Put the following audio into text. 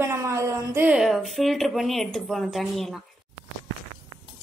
இப்போ நம்ம அதை வந்து ஃபில்ட்ரு பண்ணி எடுத்துக்க போகணும் தண்ணியெல்லாம்.